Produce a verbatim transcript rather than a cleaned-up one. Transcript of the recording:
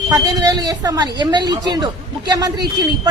పద్దెనిమిది వేలు చేస్తామని ఎమ్మెల్యే ఇచ్చిండు, ముఖ్యమంత్రి ఇచ్చిండు.